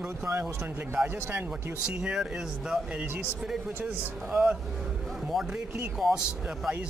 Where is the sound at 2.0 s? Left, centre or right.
Centre.